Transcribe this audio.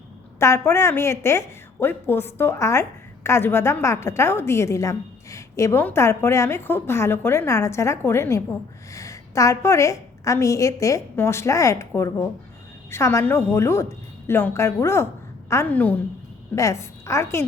তারপরে আমি এতে ওই পোস্ত আর কাজু বাদাম বাটাটাও দিয়ে দিলাম এবং তারপরে আমি খুব ভালো করে নাড়াচাড়া করে নেব। তারপরে আমি এতে মশলা অ্যাড করব, সামান্য হলুদ, লঙ্কার গুঁড়ো আর নুন, ব্যাস। আর কিন্তু।